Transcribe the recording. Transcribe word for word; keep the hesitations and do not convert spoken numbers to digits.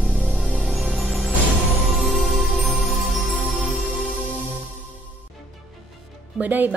Mới đây,